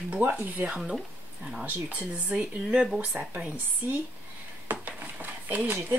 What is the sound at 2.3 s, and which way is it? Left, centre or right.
Speech, right.